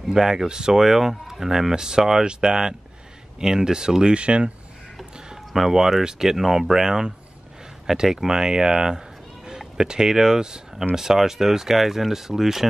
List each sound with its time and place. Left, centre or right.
0.1 s speech: centre
5.3 s speech: centre